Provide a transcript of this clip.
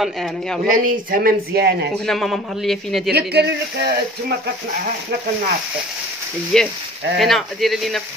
أنا يلا. ولا نيتها ما مزياناش. وهنا ماما مهرليه فينا دايرة لينا. ياك قالوا لك انتوما حنا كنعرفوا. اييه. هنا دايرة لينا.